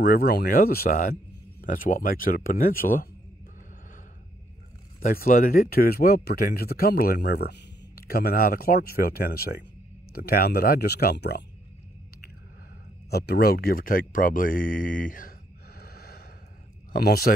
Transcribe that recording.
River on the other side, that's what makes it a peninsula. They flooded it too as well, pertaining to the Cumberland River, coming out of Clarksville, Tennessee, the town that I just come from. Up the road, give or take, probably, I'm going to say